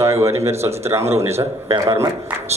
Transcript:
सहयोग भयो भने मेरो चलचित्र राम्रो हुनेछ व्यापारमा।